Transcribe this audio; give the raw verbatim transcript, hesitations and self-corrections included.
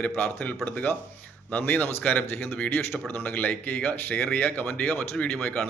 പ്രാർത്ഥനയിൽപ്പെടുത്തുക. നന്ദി, നമസ്കാരം, ജയ് ഹിന്ദ്. വീഡിയോ ഇഷ്ടപ്പെടുന്നുണ്ടെങ്കിൽ ലൈക്ക് ചെയ്യുക, ഷെയർ ചെയ്യുക, കമന്റ് ചെയ്യുക. മറ്റൊരു വീഡിയോയുമായി കാണും.